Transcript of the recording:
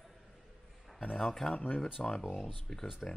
An owl can't move its eyeballs because they're